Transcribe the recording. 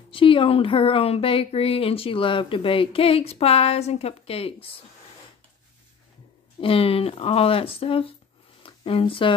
She owned her own bakery and she loved to bake cakes, pies, and cupcakes and all that stuff. And so